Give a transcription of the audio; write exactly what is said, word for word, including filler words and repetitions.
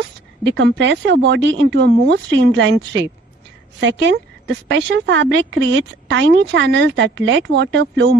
They compress your body into a more streamlined shape. Second, the special fabric creates tiny channels that let water flow.